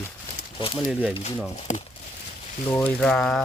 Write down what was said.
ออกมาเรื่อยๆอยู่พี่น้อง โรยรา